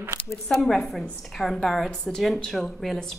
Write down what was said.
With some reference to Karen Barad, the gentle realist.